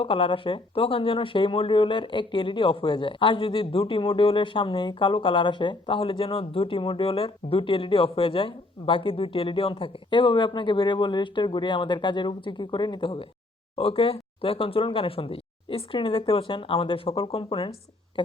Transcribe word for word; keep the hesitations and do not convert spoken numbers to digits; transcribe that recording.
Colour আসে, তখন যেন সেই মডিউলের একটি এলইডি অফ হয়ে যায়। আর যদি দুটি মডিউলের সামনেই কালো কালার আসে, তাহলে যেন দুটি মডিউলের দুটি এলইডি অফ হয়ে যায়, বাকি দুইটি এলইডি অন থাকে। এভাবে আপনাকে ভেরিয়েবল রেজিস্টার ঘুরিয়ে আমাদের কাজের উপযোগী করে নিতে হবে। ওকে, তো এখন চলুন কানেকশন দিই। স্ক্রিনে দেখতে পাচ্ছেন আমাদের সকল কম্পোনেন্টস।